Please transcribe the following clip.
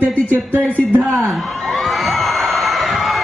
చెప్తాయి సిద్ధ.